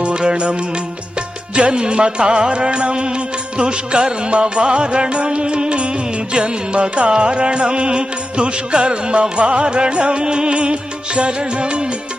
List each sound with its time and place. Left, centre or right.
0.0 s music: right